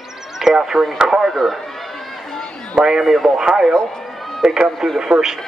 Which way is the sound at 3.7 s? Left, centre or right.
Centre.